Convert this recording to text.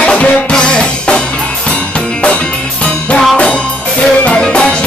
Get back. Now, everybody.